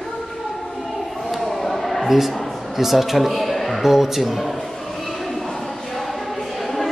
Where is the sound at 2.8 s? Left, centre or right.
Centre.